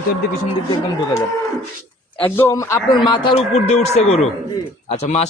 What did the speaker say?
ভিতর দিয়ে পিছন দিক দিয়ে একদম ঢুকে যান, একদম আপনার মাথার উপর দিয়ে উঠছে গরু। আচ্ছা।